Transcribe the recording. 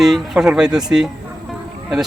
ফসল পাইতেছি।